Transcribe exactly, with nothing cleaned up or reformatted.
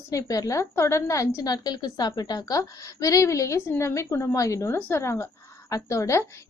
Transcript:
பேர்ல தொடர்ந்து அஞ்சு நாட்களுக்கு சாப்பிட்டாக்கா விரைவிலேயே சின்னம்மை குணமாகிடும்னு சொல்றாங்க. அத்தோட.